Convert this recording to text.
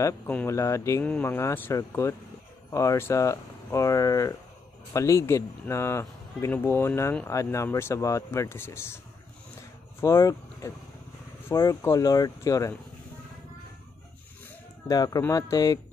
Kung wala ding mga circuit or paligid na binubuo ng odd numbers about vertices. Four color theorem. The chromatic